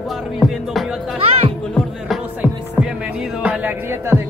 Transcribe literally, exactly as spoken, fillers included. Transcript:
Barbie vendo mi batalla de color de rosa y no es. Bienvenido a la grieta del